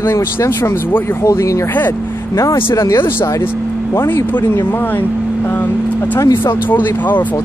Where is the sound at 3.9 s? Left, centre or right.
Left.